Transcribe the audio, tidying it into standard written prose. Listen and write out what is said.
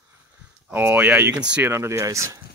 Oh yeah, you can see it under the ice.